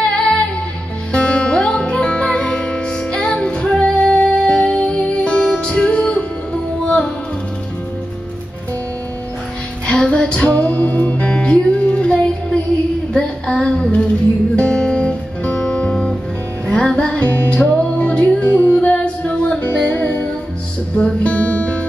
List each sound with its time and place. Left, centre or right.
0.2 s music: left
9.8 s music: left